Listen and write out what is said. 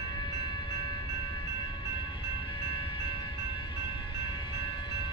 (no speech)